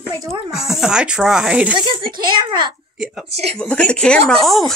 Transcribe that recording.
My door, Mommy. I tried. Look at the camera. Yeah, look at the camera. Oh.